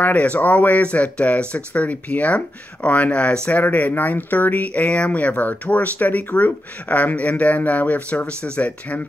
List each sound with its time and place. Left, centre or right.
0.0 s speech: left